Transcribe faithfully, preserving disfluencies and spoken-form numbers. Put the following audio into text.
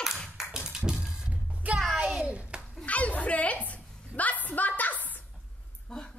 Geil! Alfred, was war das?